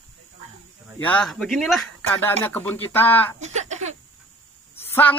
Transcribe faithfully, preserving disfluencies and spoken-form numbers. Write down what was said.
Ya, beginilah keadaannya kebun kita. Sangat.